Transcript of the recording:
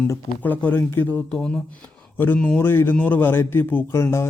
പൂക്കളൊക്കെ എനിക്ക് തോന്നുന്നു ഒരു 100-200 വെറൈറ്റി പൂക്കളുണ്ടാവും.